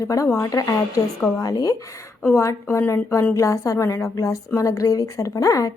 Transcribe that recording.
సరిపడా water add చేసుకోవాలి. 1 glass or 1.5 glass మన గ్రేవీకి సరిపడా యాడ్.